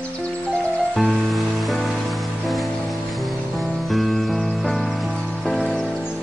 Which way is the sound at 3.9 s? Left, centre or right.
Centre.